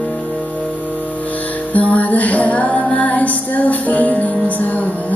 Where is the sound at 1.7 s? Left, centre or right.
Left.